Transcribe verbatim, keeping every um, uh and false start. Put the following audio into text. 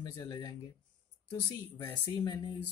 में चले जाएंगे। तो सी वैसे ही मैंने इस।